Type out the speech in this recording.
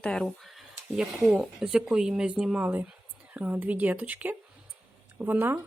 З якої ми знімали дві діточки, вона.